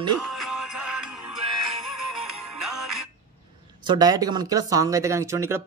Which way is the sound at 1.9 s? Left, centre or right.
Right.